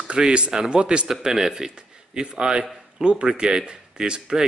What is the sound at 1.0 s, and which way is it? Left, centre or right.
Speech, centre.